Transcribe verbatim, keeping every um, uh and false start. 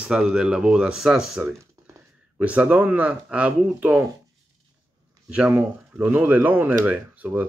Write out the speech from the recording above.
Del lavoro a Sassari. Questa donna ha avuto, diciamo, l'onore e l'onere soprattutto.